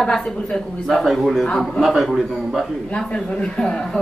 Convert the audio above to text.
Pase pou l fè kouri sa. Na fè vole, na fè vole tonm ba cheri. Na fè vole.